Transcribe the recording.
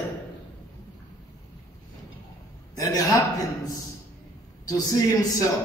And happens to see himself.